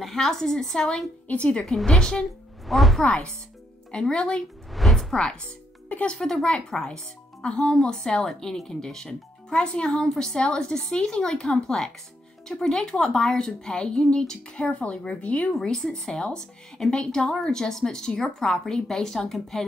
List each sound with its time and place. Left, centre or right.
0.0 s speech: centre
1.2 s a woman's voice: left
1.9 s speech: centre
2.6 s speech: centre
3.9 s speech: centre
4.7 s music: centre
5.1 s speech: centre
15.6 s speech: centre